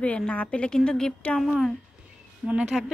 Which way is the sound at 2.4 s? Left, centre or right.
Centre.